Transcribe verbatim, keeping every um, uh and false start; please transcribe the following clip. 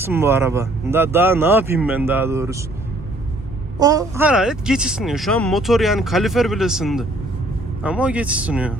Bu araba? Daha, daha ne yapayım ben daha doğrusu? O hararet geç ısınıyor. Şu an motor yani kalifer bile ısındı. Ama o geç ısınıyor.